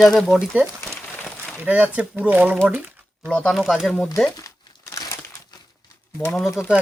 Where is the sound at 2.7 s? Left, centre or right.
Right.